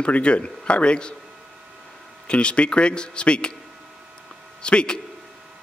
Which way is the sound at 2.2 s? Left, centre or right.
Left.